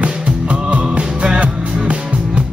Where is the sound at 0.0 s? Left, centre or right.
Right.